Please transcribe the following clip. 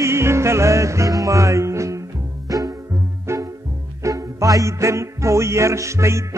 רויטעלע די מיין. ביי דעם טויער שטייט.